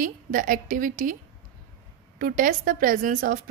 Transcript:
The activity to test the presence of